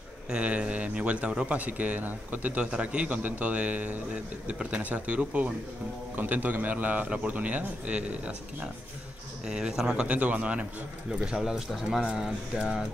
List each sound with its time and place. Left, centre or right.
0.3 s a man's voice: centre
10.0 s a man's voice: right; by 12.8 s centre